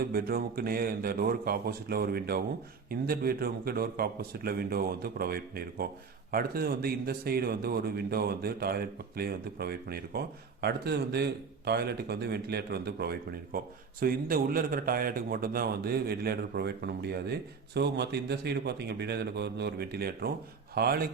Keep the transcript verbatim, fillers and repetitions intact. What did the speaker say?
பெட்ரூமுக்கு நே இந்த டோருக்கு ஆப்போசிட்டில் ஒரு விண்டோவும், இந்த பெட்ரூமுக்கு டோருக்கு ஆப்போசிட்டில் விண்டோவும் வந்து ப்ரொவைட் பண்ணியிருக்கோம். அடுத்தது வந்து இந்த சைடு வந்து ஒரு விண்டோ வந்து டாய்லெட் பக்கத்துலேயே வந்து ப்ரொவைட் பண்ணியிருக்கோம். அடுத்தது வந்து டாய்லெட்டுக்கு வந்து வென்டிலேட்டர் வந்து ப்ரொவைட் பண்ணியிருக்கோம். ஸோ இந்த உள்ளே இருக்கிற டாய்லெட்டுக்கு மட்டும்தான் வந்து வென்டிலேட்டர் ப்ரொவைட் பண்ண முடியாது. ஸோ மற்ற இந்த சைடு பார்த்தீங்க அப்படின்னா இதில் வந்து ஒரு வென்டிலேட்டரும் ஹாலுக்கு.